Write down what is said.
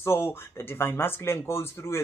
Soul, the divine masculine goes through.